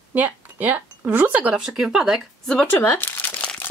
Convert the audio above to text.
Nie, nie. Wrzucę go na wszelki wypadek. Zobaczymy.